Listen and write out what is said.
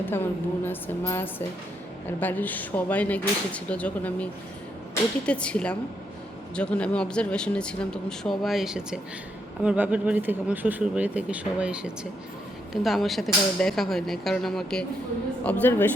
আমার বোন আছে, মা আছে, আর বাড়ির সবাই নাকি এসেছিলো। যখন আমি ওটিতে ছিলাম, যখন আমি অবজারভেশনে ছিলাম, তখন সবাই এসেছে। আমার বাপের বাড়ি থেকে, আমার শ্বশুর বাড়ি থেকে সবাই এসেছে, কিন্তু আমার সাথে কারো দেখা হয় নাই, কারণ আমাকে অবজারভেশন।